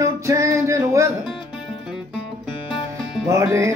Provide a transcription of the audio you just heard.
No change in the weather. Lord, there ain't.